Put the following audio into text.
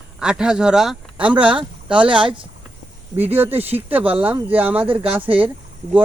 আঠা ঝরা। আমরা তাহলে আজ ভিডিওতে শিখতে পারলাম যে আমাদের গাছের।